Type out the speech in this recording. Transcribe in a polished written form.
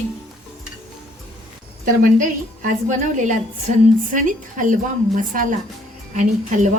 तर मंडळी, आज बनवलेला झणझणीत हलवा मसाला आणि हलवा.